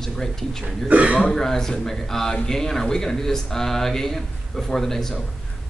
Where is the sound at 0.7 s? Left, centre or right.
Right.